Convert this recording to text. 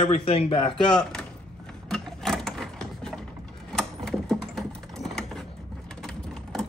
Everything back up.